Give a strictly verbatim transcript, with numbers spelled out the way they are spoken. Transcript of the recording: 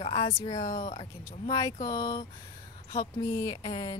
Azrael, Archangel Michael, help me and